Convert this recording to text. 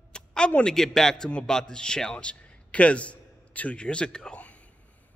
I'm going to get back to him about this challenge because 2 years ago.